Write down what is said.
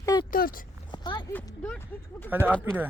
Evet 4. Hayır 4 3 buçuk. Hadi at bile.